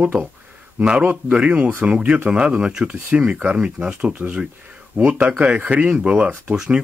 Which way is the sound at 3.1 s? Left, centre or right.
Right.